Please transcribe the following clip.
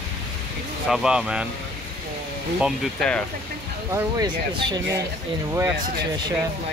Ça va, man. Pomme de terre. Always is shaming in weird situation.